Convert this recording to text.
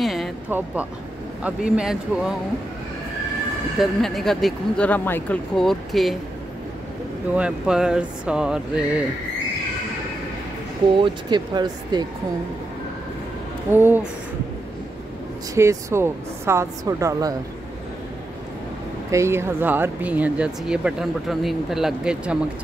हैं तौबा। अभी मैं जो हूँ इधर, मैंने कहा देखूँ ज़रा माइकल कोर के जो है पर्स और कोच के पर्स देखूँ। ओफ, 600-700 डॉलर, कई हज़ार भी हैं। जैसे ये बटन बटन इन पे लग गए चमक।